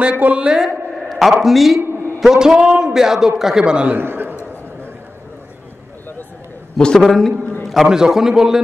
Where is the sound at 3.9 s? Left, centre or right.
Right.